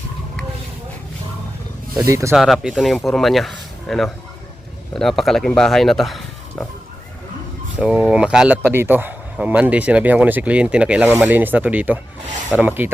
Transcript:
So dito sa harap, ito na yung porma niya. Ano? So, napakalaking bahay na to. No? So makalat pa dito. Monday, sinabihan ko na si kliyente na kailangan malinis na to dito para makita.